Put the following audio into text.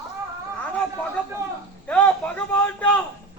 ஆனா பகப்பாண்டா.